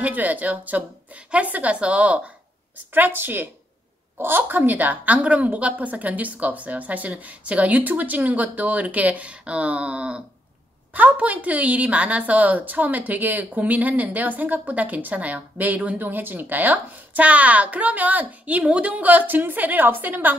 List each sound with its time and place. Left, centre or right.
0.0 s a woman's voice: right
2.9 s a woman's voice: right